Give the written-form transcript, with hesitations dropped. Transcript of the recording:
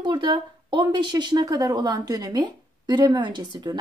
Burada 15 yaşına kadar olan dönemi üreme öncesi dönem.